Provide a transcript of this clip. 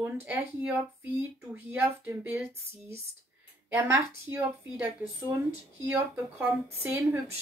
Er Hiob, wie du hier auf dem Bild siehst. Er macht Hiob wieder gesund. Hiob bekommt 10 hübsche